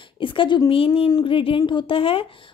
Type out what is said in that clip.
इसका जो main ingredient होता है।